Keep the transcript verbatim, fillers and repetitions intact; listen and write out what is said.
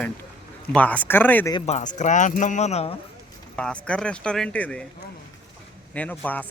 భాస్కర్ ఇది, భాస్కర్ అంటున్నాం మనం. భాస్కర్ రెస్టారెంట్ ఇది. నేను భాస్కర్.